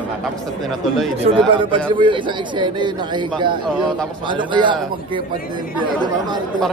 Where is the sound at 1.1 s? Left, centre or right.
Right.